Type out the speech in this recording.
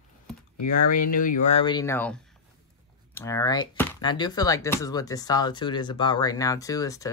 You already knew, you already know. All right. And I do feel like this is what this solitude is about right now, too, is to